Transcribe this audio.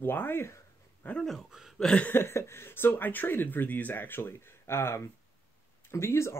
Why? I don't know. So I traded for these, actually. These